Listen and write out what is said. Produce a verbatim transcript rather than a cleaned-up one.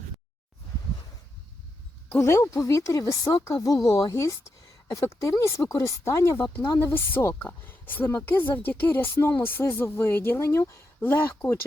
Коли у повітрі висока вологість, ефективність використання вапна невисока. Слимаки завдяки рясному слизовиділенню легко.